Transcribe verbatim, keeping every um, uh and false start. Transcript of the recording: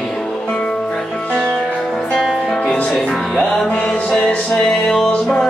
Que encendía mis deseos más.